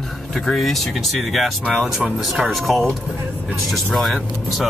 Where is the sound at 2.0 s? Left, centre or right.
Centre.